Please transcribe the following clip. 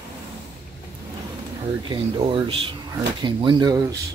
Hurricane doors, hurricane windows.